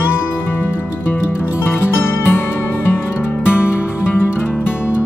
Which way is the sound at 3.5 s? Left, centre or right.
Left.